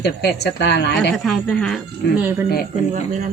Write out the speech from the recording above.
จะแพะชะตาหลายได้ กระทายไปหาแม่เพิ่น เพิ่นว่าเวลา